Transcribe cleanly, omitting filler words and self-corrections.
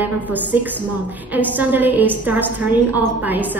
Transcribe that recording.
For 6 months, and suddenly it starts turning off by itself.